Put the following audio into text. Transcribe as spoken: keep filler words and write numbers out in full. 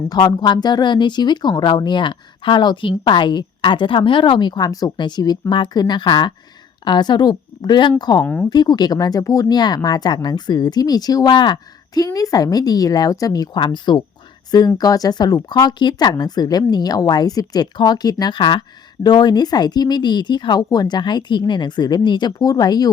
ทอนความเจริญในชีวิตของเราเนี่ย ถ้าเราทิ้งไปอาจจะทำให้เรามีความสุขในชีวิตมากขึ้นนะคะ สรุปเรื่องของที่ครูเก๋กำลังจะพูดเนี่ยมาจากหนังสือที่มีชื่อว่าทิ้งนิสัยไม่ดีแล้วจะมีความสุข ซึ่งก็จะสรุปข้อคิดจากหนังสือเล่มนี้เอาไว้ สิบเจ็ด ข้อคิดนะคะ โดยนิสัยที่ไม่ดีที่เขาควรจะให้ทิ้งในหนังสือเล่มนี้จะพูดไว้อยู่